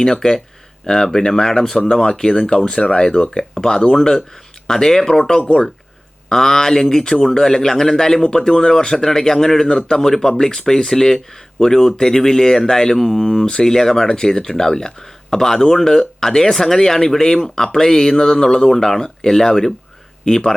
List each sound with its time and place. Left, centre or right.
0.0 s speech: centre
1.9 s speech: left
3.5 s speech: centre